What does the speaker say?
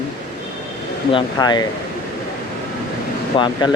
เมืองไทย ความเจ